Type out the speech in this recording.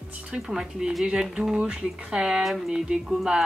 Petit truc pour mettre les gels douche, les crèmes, les gommages.